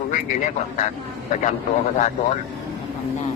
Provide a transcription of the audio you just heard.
ไม่มีเลขบัตรประจำตัวประชาชน ทำได้